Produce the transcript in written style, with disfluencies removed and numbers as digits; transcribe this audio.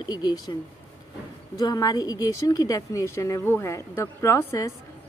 इगेशन। जो हमारी इगेशन की डेफिनेशन है वो है the process.